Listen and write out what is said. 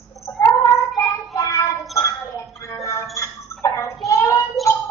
我增加的桥梁，天。